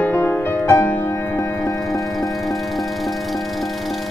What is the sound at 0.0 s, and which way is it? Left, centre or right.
Music, left.